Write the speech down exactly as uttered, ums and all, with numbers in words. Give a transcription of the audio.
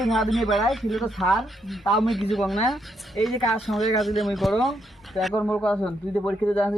সারাদিনই বেড়াই ছিল তো স্যার, তাও মুই কিছু কম না। এই যে কাজ সংসারের কাজ মুই করো। তো এখন মোর কথা শোন, তুই তো পরীক্ষাতে জানিস।